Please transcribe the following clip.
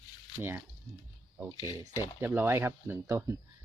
เนี่ย โอเค เสร็จเรียบร้อยครับหนึ่งต้น